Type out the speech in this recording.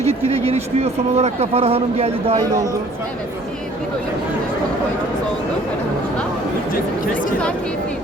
Gitgide genişliyor. Son olarak da Farah Hanım geldi, dahil oldu. Evet, bir bölüm konuk oyuncumuz oldu Farah Hanım'la. Güzel, keyifliydi.